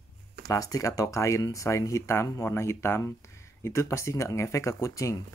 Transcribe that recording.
Plastik atau kain selain hitam, warna hitam, itu pasti nggak ngefek ke kucing.